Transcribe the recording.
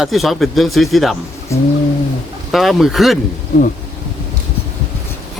ที่สองเป็นหนังสือสีดำ แต่ว่ามือขึ้น อืม